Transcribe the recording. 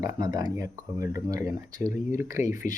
നദാനി അക്വാ world എന്ന് പറയുന്ന ചെറിയൊരു ക്രൈഫിഷ്.